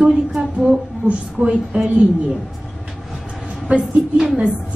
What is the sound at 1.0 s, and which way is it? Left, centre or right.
A woman's voice, right.